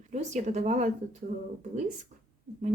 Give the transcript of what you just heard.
Плюс я додавала тут блиск.